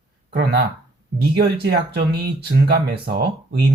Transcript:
그러나 미결제 약정이 증감해서